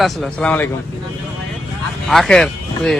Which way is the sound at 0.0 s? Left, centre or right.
Centre.